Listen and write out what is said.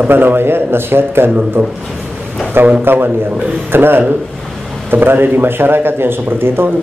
Nasihatkan untuk kawan-kawan yang kenal atau berada di masyarakat yang seperti itu.